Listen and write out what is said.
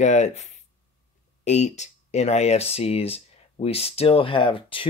Got 8 NIFCs. We still have 2